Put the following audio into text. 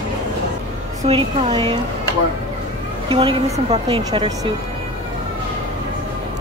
Sweetie pie. What? Do you want to give me some broccoli and cheddar soup?